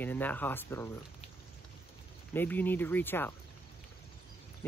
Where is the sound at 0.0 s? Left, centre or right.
Centre.